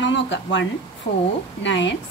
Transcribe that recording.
നോക്കാം. 1 4 9.